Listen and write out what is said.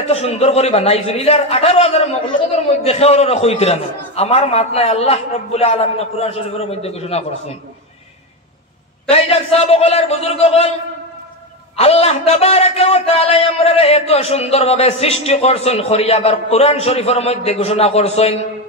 এত সুন্দর করি বানাইছইন, ইলার 18,000 মখলুকাতর মধ্যে কেউররে কইতরা না। আমার মাত নায়, আল্লাহ রাব্বুল আলামিন কোরআন শরীফর মধ্যে ঘোষণা করছইন। তাই যাক সাহাব অকল আর বুজুর্গ অকল, আল্লাহ তাবারাকা ওয়া তাআলা আমরারে এত সুন্দরভাবে সৃষ্টি করছইন, করিয়া আবার কোরআন শরীফর মধ্যে ঘোষণা করছইন।